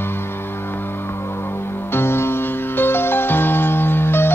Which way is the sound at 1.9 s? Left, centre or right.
Left.